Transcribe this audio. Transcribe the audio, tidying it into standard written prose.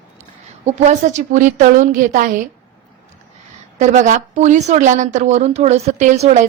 उपवासाची पुरी तळून घेत आहे. तर बघा, पुरी सोडल्यानंतर वरून थोडंसं तेल सोडायचं.